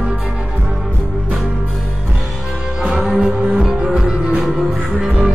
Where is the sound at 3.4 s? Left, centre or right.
Right.